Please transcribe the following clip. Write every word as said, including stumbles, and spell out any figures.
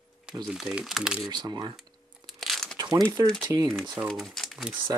There's a date under here somewhere. twenty thirteen, so like seven.